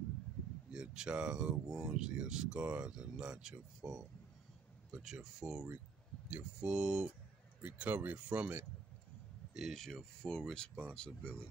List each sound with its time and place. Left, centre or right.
0.7 s speech: centre
9.5 s speech: centre